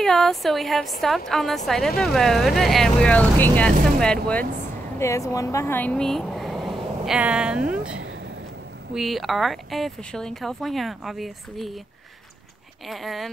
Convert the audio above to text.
Y'all, so we have stopped on the side of the road and we are looking at some redwoods. There's one behind me, and we are officially in California, obviously. And